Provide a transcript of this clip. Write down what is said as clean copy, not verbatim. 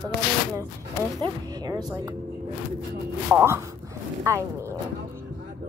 Look at it, and if their hair is like off, I mean.